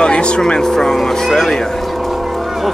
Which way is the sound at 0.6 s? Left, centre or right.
Centre.